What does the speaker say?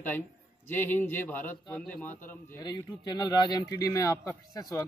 Time. जय हिंद, जय भारत, वंदे मातरम। मेरे YouTube channel राज MTD में आपका फिर से स्वागत।